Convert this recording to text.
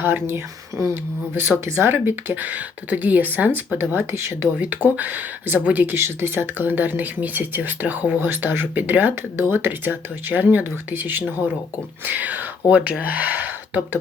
Гарні високі заробітки, то тоді є сенс подавати ще довідку за будь-які 60 календарних місяців страхового стажу підряд до 30 червня 2000 року. Отже, тобто